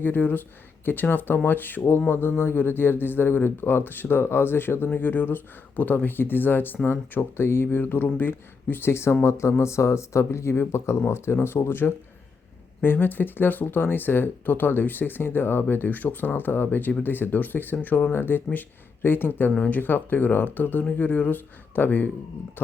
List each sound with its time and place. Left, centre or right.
0.0 s speech: left
19.5 s speech: left
19.8 s speech: left